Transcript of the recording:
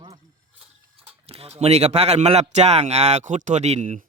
มื้อนี้ก็พากันมารับจ้างขุดถั่วดิน